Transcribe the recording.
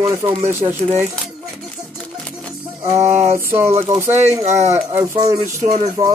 Want to film this yesterday. So like I was saying, I finally reached 200 followers.